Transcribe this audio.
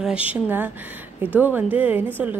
ரஷ்ஷுங்க. ஏதோ வந்து என்ன சொல்கிறது.